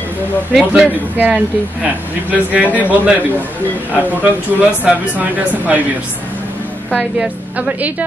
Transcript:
Replace guarantee. হ্যাঁ, replace guarantee, বদলাই দিব। আর টোটাল চুলার সার্ভিস ওয়ারেন্টি আছে 5 ইয়ার্স। 5 ইয়ার্স। আবার এইটা।